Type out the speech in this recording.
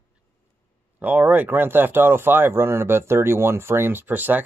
Alright, Grand Theft Auto 5 running about 31 frames per sec.